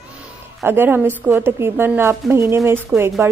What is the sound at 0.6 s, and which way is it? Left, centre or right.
A woman's voice, right.